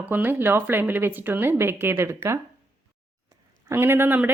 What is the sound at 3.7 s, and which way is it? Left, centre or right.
Speech, right.